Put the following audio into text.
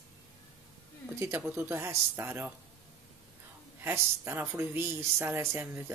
Och titta på Toto hästar och hästarna får du visa dig sen.